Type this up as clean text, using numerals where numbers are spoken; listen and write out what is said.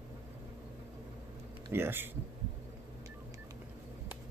Yes.